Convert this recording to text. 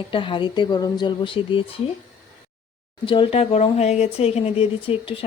একটা হাঁড়িতে গরম জল বসিয়ে দিয়েছি। জলটা গরম হয়ে গেছে, এখানে দিয়ে দিচ্ছি একটু।